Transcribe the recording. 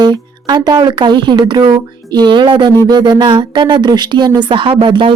ಅಂತ ಅವಳ ಕೈ ಹಿಡಿದ್ರು. ಏಳದ ನಿವೇದನ ತನ್ನ ದೃಷ್ಟಿಯನ್ನು ಸಹ ಬದಲಾಯಿಸ.